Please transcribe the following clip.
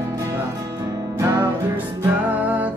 Now there's nothing.